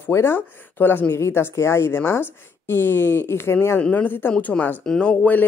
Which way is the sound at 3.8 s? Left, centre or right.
Left.